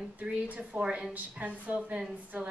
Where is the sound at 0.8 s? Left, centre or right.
Centre.